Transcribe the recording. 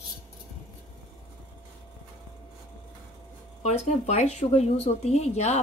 और इसमें white sugar use होती है या।